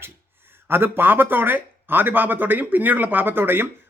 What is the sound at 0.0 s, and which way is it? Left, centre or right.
A man's voice, right.